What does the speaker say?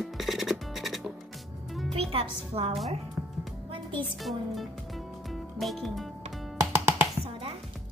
3 cups flour, 1 teaspoon baking soda.